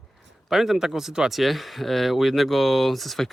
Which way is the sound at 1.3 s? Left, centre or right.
Centre.